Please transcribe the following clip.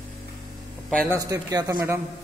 पहला स्टेप क्या था मैडम?